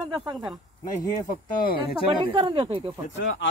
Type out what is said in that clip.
सांगता ना. नाही, हे फक्त ह्याच्यामध्ये कटिंग करून देतोय तो फक्त. ह्याचं.